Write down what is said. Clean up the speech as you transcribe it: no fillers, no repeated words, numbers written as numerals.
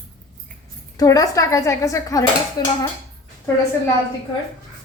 थोडाच टाकायचा आहे, कसं खारट असतो ना हा. थोडंसं लाल तिखट.